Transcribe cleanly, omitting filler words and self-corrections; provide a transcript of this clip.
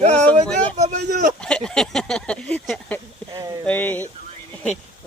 એ.